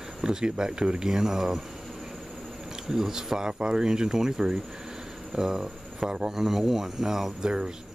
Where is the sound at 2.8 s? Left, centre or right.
Centre.